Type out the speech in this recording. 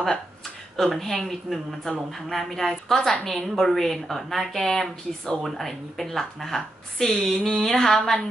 แบบ มันแห้งนิดนึงมันจะลงทั้งหน้าไม่ได้ ก็จะเน้นบริเวณหน้าแก้ม T-zone อะไรอย่างนี้เป็นหลักนะคะ สีนี้นะคะมัน